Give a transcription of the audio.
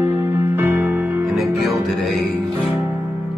In a gilded age.